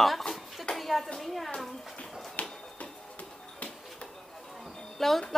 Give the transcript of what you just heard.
นะจะกริยาจะไม่งาม แล้ว